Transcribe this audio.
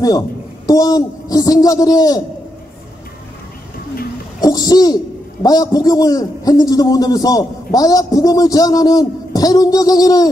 또한 희생자들의 혹시 마약 복용을 했는지도 모른다면서 마약 부검을 제한하는 패륜적 행위를.